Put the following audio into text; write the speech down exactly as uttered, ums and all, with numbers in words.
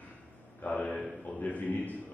care au definit.